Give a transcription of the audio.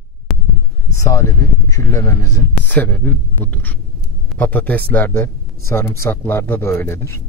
Salebi küllememizin sebebi budur. Patateslerde, sarımsaklarda da öyledir.